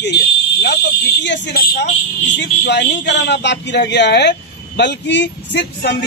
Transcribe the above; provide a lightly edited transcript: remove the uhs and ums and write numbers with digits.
गई है। न तो बीटीएससी रखा कि सिर्फ ज्वाइनिंग कराना बाकी रह गया है, बल्कि सिर्फ।